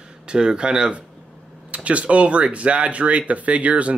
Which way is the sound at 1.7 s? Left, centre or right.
Right.